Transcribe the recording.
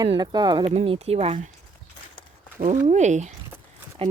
นแล้วก็เราไม่มีที่วาง โอ้ย อัน